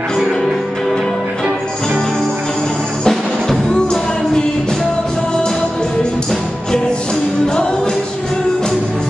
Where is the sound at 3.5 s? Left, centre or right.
Left.